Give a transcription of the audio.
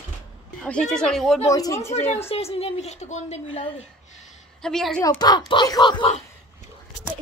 I think there's only one more thing to do. Downstairs and then we get the gun, then we load it. And we have to go, bah, bah, bah, bah.